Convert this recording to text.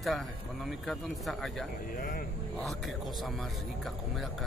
Económica, ¿dónde está? Allá. Allá. Ah, qué cosa más rica comer acá.